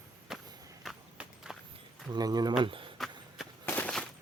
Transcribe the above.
Tingnan nyo naman.